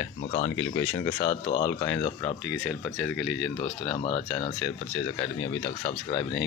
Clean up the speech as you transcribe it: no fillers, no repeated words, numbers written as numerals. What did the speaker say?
मकान की लोकेशन के साथ। तो all kind of property की सेल परचेज़ के लिए जिन दोस्तों ने हमारा channel sale purchase academy अभी तक सब्सक्राइब नहीं।